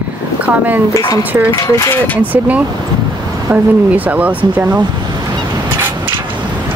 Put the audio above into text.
Come and do some tourist visit in Sydney, or even in New South Wales in general.